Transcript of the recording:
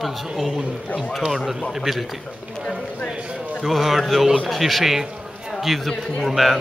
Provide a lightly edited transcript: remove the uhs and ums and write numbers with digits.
Own internal ability. You heard the old cliché, give the poor man.